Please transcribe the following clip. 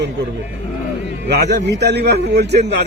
করবে। রাজা মিতালি বাগ বলছেন। রাজা।